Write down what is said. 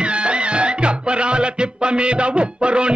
కప్పరాల తిప్ప మీద ఉప్పరో.